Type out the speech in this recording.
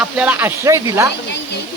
आपल्याला आश्रय दिला.